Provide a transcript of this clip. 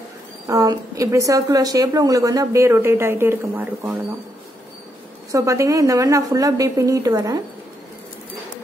இப்படி சர்க்குலர் ஷேப்பில் உங்களுக்கு வந்து அப்படியே ரொட்டேட் ஆகிட்டே இருக்க மாதிரி இருக்கும், அவ்வளோதான். ஸோ பார்த்தீங்கன்னா இந்த மாதிரி நான் ஃபுல்லாக அப்படியே பின்னிட்டு வரேன்.